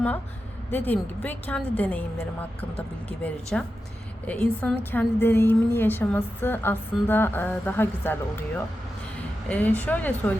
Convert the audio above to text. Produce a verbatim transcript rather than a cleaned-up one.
Ama dediğim gibi kendi deneyimlerim hakkında bilgi vereceğim. E, insanın kendi deneyimini yaşaması aslında e, daha güzel oluyor. E, şöyle söyleyeyim.